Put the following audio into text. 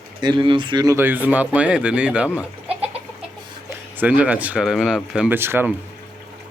Elinin suyunu da yüzüme atmayaydı neydi ama. Sence kaç çıkar Emin abi? Pembe çıkar mı?